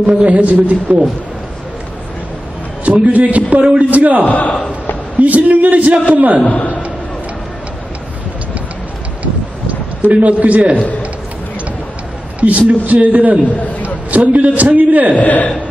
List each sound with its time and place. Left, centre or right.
0.2 s a man's voice: right
2.8 s a man's voice: right
4.3 s a man's voice: left
5.2 s a man's voice: right
6.4 s a man's voice: left
9.2 s a sound: right
12.4 s a man's voice: right
15.1 s a man's voice: left